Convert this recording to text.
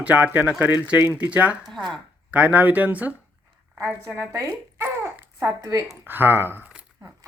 आत्यानं करेल चैन तिच्या. हा. काय नाव आहे त्यांचं? अर्चनाताई सातवे. हा.